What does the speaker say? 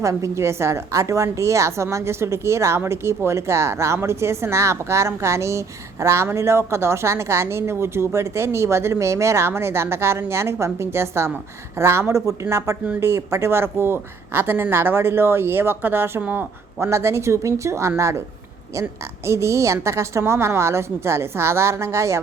పంపించి వేశాడు. అటువంటి అసమంజసుడికి రాముడికి పోలిక. రాముడు చేసిన అపకారం కానీ రామునిలో ఒక్క దోషాన్ని కానీ నువ్వు చూపెడితే నీ బదులు మేమే రాముని దండకారణ్యానికి పంపించేస్తాము. రాముడు పుట్టినప్పటి నుండి ఇప్పటి వరకు అతని నడవడిలో ఏ ఒక్క దోషము ఉన్నదని చూపించు అన్నాడు. ఇది ఎంత కష్టమో మనం ఆలోచించాలి. సాధారణంగా.